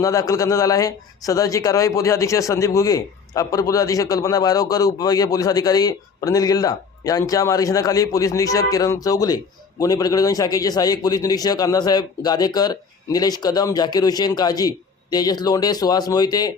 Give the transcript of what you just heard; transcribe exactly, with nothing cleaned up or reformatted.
गुन्हा दाखल करण्यात आला आहे. सदरची कारवाई पोलीस अधीक्षक संदीप घुगे, अप्पर पोलीस अधीक्षक कल्पना बारवकर, उपविभागीय पोलीस अधिकारी प्रणील गिल्डा यांच्या मार्गदर्शनाखाली पोलीस निरीक्षक किरण चौगुले, गुन्हे प्रकरण शाखेचे सहाय्यक पोलीस निरीक्षक अण्णासाहेब गादेकर, निलेश कदम, जाकीर हुसेन काजी, तेजस लोंढे, सुहास मोहिते.